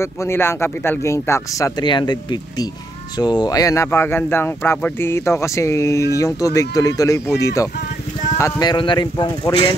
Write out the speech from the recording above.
Po nila ang capital gain tax sa 350. So ayun, napakagandang property ito kasi yung tubig tuloy-tuloy po dito. At meron na rin pong kuryente.